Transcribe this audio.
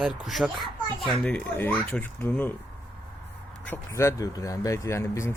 Her kuşak kendi çocukluğunu çok güzel diyordur yani. Belki yani bizim